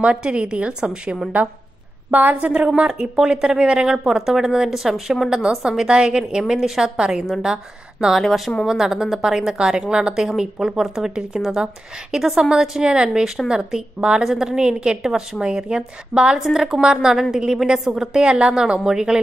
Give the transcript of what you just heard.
മറ്റു രീതിയിൽ സംശയമുണ്ട്. ബാലചന്ദ്രകുമാർ ഇപ്പോൾ ഇത്തരം വിവരങ്ങൾ പുറത്തുവിടുന്നതിന്റെ സംശയമുണ്ടെന്ന് സംവിധായകൻ എം.എ. നിഷാദ് പറയുന്നുണ്ട്. 4 വർഷം മുമ്പ് നടന്നെന്ന് പറയുന്ന കാര്യങ്ങളാണ് അദ്ദേഹം ഇപ്പോൾ പുറത്തുവിട്ടിരിക്കുന്നത്. ഇത് സംബന്ധിച്ച് ഞാൻ അന്വേഷണം നടത്തി. ബാലചന്ദ്രനെ എനിക്ക് 8 വർഷമായി അറിയാം. ബാലചന്ദ്രകുമാർ നടൻ ദിലീപിന്റെ സുഹൃത്തേ അല്ലെന്നാണ് മൊഴികളിൽ.